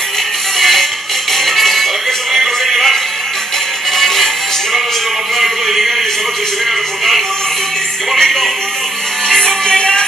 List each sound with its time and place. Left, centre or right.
0.6 s music: centre
2.3 s music: centre
3.9 s music: centre
5.4 s music: centre
8.2 s music: centre
9.7 s music: left